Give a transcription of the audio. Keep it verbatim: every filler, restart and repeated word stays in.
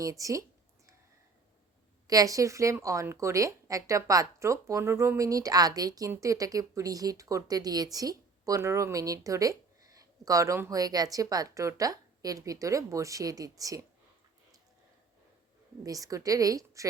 নিয়েছি। গ্যাসের flame on করে একটা পাত্র পনেরো মিনিট আগেই কিন্তু এটাকে প্রিহিট করতে দিয়েছি। পনেরো মিনিট ধরে গরম হয়ে গেছে পাত্রটা, এর ভিতরে বসিয়ে দিচ্ছি বিস্কুটের এই ট্রে।